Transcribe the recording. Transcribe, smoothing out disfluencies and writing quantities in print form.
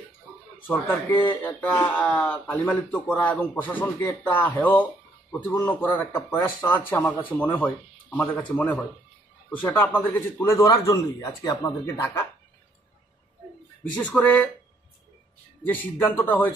সরকারকে একটা কালিমালিপ্ত করা এবং প্রশাসনকে একটা হেয় প্রতিপন্ন করার একটা প্রয়াস চালাচ্ছে আমার কাছে মনে হয়, আমাদের কাছে মনে হয়। তো সেটা আপনাদের কাছে তুলে ধরার জন্যই আজকে আপনাদেরকে ডাকা। বিশেষ করে যে সিদ্ধান্তটা হয়েছে।